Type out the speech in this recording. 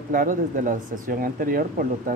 Claro desde la sesión anterior, por lo tanto.